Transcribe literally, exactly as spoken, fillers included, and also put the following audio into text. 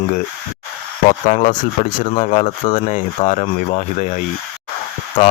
പത്താം ക്ലാസ്സിൽ പഠിച്ചിരുന്ന കാലത്ത് തന്നെ താരം വിവാഹിതയായി.